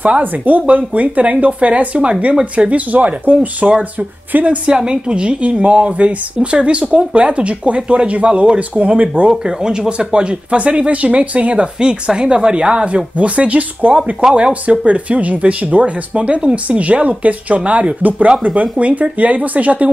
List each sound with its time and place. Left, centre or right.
0.2 s speech: right
3.6 s a woman's voice: right
4.3 s a woman's voice: right
4.6 s a woman's voice: right
9.4 s a woman's voice: centre
11.8 s a woman's voice: centre; by 19.9 s right